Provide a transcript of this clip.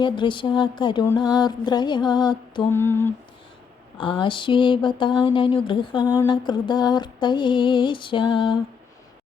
ദൃശാ കരുണാർദ്രയാ ത്വം ആശ്വേവ താനനുഗൃഹാണ കൃതാർത്ഥയേശ.